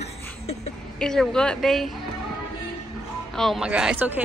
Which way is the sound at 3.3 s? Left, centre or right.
Centre.